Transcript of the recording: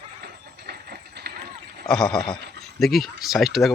আহা হা হা, দেখি সাইজটা দেখো।